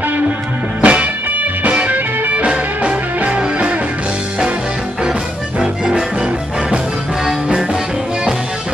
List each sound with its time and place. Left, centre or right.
0.8 s music: right
5.6 s music: centre